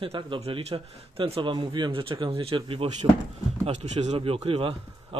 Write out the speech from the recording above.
Tak, dobrze liczę. Ten, co wam mówiłem, że czekam z niecierpliwością, aż tu się zrobi okrywa. A